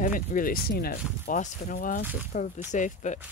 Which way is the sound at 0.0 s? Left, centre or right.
Left.